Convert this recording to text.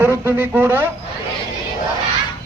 అభివృద్ధిని కూడా.